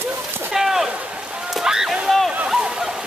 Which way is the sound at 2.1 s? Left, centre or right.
Centre.